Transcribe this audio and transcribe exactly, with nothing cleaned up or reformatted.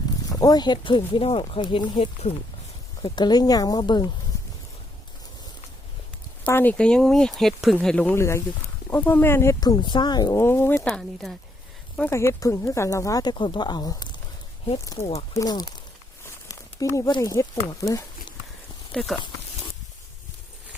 โอ้ยเห็ดผึ่งพี่น้องข่อยเห็นเห็ดผึ่ง ข่อยก็เลยย่างมาเบิง ป้านี่ก็ยังมีเห็ดผึ่งให้หลงเหลืออยู่ โอ้ยพ่อแม่นเห็ดผึ่งซ้ายโอ้ยตานี่ได้ มันก็เห็ดผึ่งคือกันละว่าแต่ข่อยบ่เอา เห็ดปวกพี่น้อง ปีนี้บ่ได้เห็ดปวกเลย แต่ก็